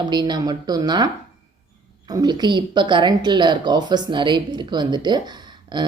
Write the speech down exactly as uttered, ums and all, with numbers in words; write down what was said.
அப்படின்னா மட்டும்தான் உங்களுக்கு இப்போ கரண்ட்டில் இருக்க ஆஃபர்ஸ் நிறைய பேருக்கு வந்துட்டு.